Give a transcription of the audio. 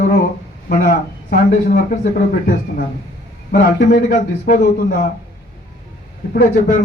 ఎవరో మన sanitation workers ఎక్కడో పెట్టేస్తున్నారు. మరి అల్టిమేట్గా అది డిస్పోజ్ అవుతుందా? ఇప్పుడే చెప్పారు.